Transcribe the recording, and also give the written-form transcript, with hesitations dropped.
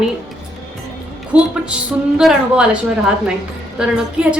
आणि खूप सुंदर अनुभव आल्याशिवाय राहत नाही. तर नक्की ह्याचे.